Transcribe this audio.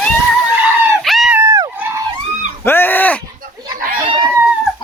Hey!